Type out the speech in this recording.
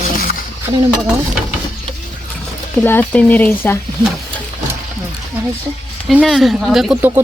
Ano nang bagaw? Kila Ate ni Reza. Aray ko. Ay na, gakuto.